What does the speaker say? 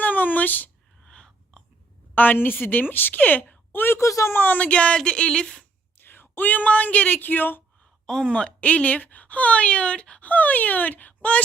Anlamamış. Annesi demiş ki uyku zamanı geldi Elif. Uyuman gerekiyor. Ama Elif hayır hayır.